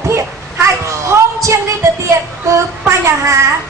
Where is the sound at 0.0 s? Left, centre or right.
Right.